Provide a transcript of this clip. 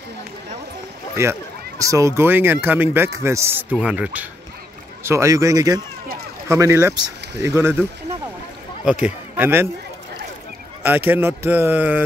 Yeah. So going and coming back, that's 200. So are you going again? Yeah. How many laps are you gonna do? Another one. Okay. And then I cannot.